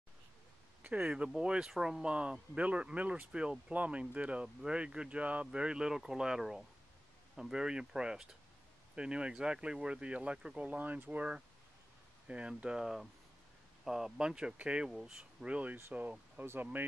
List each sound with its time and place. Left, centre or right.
0.8 s speech: right
1.1 s speech: centre
14.9 s speech: centre
15.1 s speech: centre